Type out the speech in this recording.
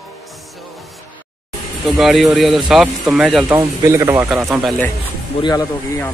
तो गाड़ी हो रही है उधर साफ, तो मैं चलता हूँ बिल कटवा कर आता हूँ पहले। बुरी हालत हो गई यहाँ।